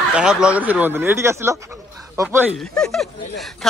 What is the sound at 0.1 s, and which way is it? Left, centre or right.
A man's voice, centre.